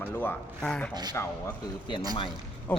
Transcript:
มันรั่ว อ่า แต่ของเก่าก็คือเปลี่ยนมาใหม่ โอ